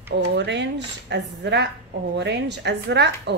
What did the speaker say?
Orange، أزرق، orange، أزرق.